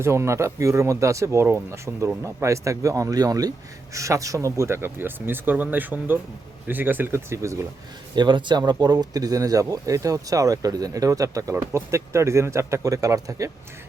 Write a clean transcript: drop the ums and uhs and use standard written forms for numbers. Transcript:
হচ্ছে ওন্নাটা পিওরের মধ্যে আছে, বড় ওন্না, সুন্দর ওন্না। প্রাইস থাকবে অনলি 790 টাকা। পিয়ার্স, মিস করবেন না এই সুন্দর ঋষিকা সিল্কের থ্রি পিসগুলো। এবার হচ্ছে আমরা পরবর্তী ডিজাইনে যাব। এটা হচ্ছে আরও একটা ডিজাইন, এটারও চারটা কালার, প্রত্যেকটা ডিজাইনে চারটা করে কালার থাকে।